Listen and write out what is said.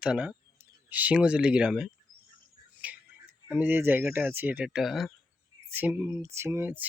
থানা, সিংহঝুলি গ্রামে। আমি যে জায়গাটা আছি এটা একটা সিম।